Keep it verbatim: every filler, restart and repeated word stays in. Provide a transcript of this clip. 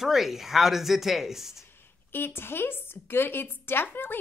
Three, how does it taste? It tastes good. It's definitely